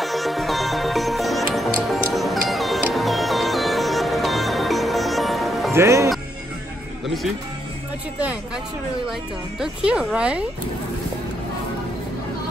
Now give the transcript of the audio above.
Dang. Let me see. What you think? I actually really like them. They're cute, right?